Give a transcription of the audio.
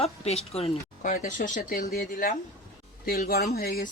Paste করে নিব। কড়াইতে সর্ষের তেল দিয়ে দিলাম। তেল গরম হয়ে গেছে।